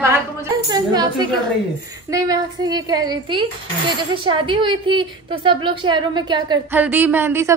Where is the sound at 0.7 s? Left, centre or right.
Centre.